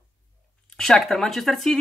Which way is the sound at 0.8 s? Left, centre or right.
Centre.